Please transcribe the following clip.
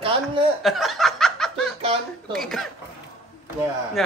Ikan nya. Tu ikan tu. Ikan. Ya.